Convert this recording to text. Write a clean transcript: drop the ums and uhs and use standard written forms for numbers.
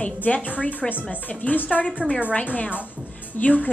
A debt-free Christmas. If you started Premier right now, you could.